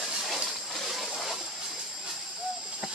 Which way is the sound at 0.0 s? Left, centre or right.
Centre.